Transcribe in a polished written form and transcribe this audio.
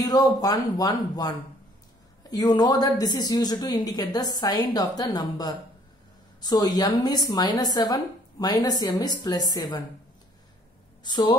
0 1 1 1. You know that this is used to indicate the sign of the number. So m is minus 7, minus m is plus 7. So